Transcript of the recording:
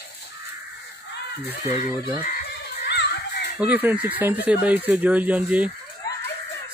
This dog over there. Okay friends, it's time to say bye. It's your Joel John J.